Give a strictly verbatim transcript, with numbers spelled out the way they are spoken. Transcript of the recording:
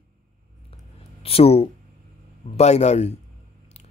to binary.